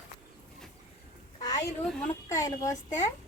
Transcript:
కాయలు మునక్కాయలు కోస్తే.